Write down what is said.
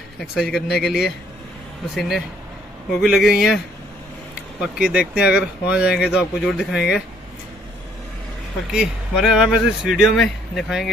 Exercise करने के लिए मशीनें, वो भी लगी हुई हैं। बाकी देखते हैं, अगर वहाँ जाएंगे तो आपको जरूर दिखाएंगे। बाकी हमारे आराम से इस वीडियो में दिखाएंगे।